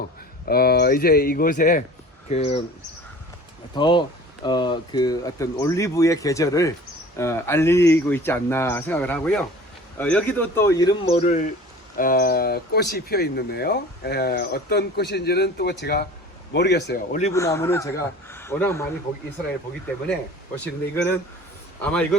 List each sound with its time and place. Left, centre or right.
0.4 s speech: left
3.8 s speech: centre
17.3 s speech: centre
20.9 s a man's voice: centre